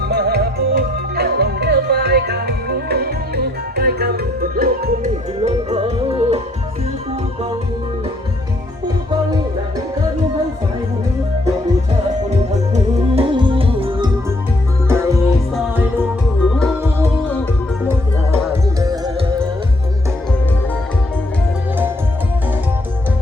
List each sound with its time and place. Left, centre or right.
0.0 s music: right
12.7 s music: centre
18.5 s music: centre